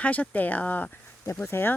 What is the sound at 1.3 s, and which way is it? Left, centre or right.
Speech, left.